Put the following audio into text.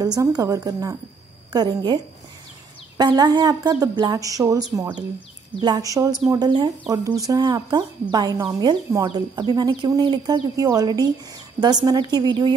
हम कवर करेंगे। पहला है आपका the Black Scholes model, Black Scholes model है, और दूसरा है आपका बाइनोमियल मॉडल। अभी मैंने क्यों नहीं लिखा, क्योंकि ऑलरेडी 10 मिनट की वीडियो ये।